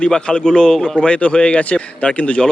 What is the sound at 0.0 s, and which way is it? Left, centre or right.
Speech, left.